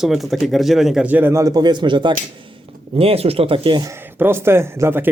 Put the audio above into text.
Sumie to takie gardziele, nie gardziele, no ale powiedzmy, że tak, nie jest już to takie proste dla takiego.